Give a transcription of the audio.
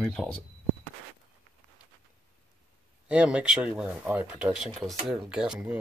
Let me pause it. And make sure you're wearing eye protection because their gas will.